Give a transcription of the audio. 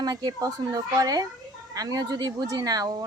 আমাকে পছন্দ করে, আমিও যদি বুঝি না ও।